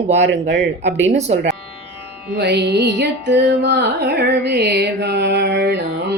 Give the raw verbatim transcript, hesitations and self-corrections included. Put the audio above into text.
வாருங்கள் அப்படின்னு சொல்றார். வையத்து வாழ்வீர்கள். நாம்.